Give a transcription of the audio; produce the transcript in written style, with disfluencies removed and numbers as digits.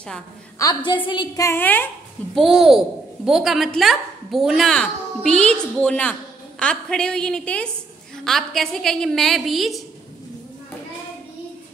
अच्छा, अब जैसे लिखा है बो, बो का मतलब बोना, बीज बोना। आप खड़े होइए नितेश, आप कैसे कहेंगे मैं बीज?